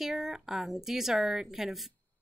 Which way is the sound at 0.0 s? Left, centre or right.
Centre.